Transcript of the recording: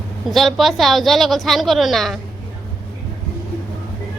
জল পচাও, জলে কল স্নান করো না।